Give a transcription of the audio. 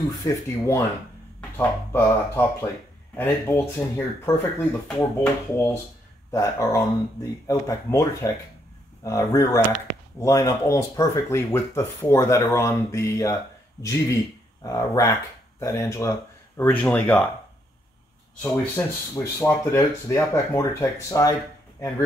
251 top plate, and it bolts in here perfectly. The four bolt holes that are on the Outback Motortek rear rack line up almost perfectly with the four that are on the Givi rack that Angela originally got. So we've swapped it out, so the Outback Motortek side and rear